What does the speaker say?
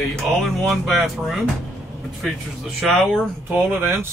The all-in-one bathroom, which features the shower, toilet, and